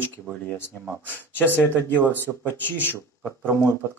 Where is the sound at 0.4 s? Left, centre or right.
Left.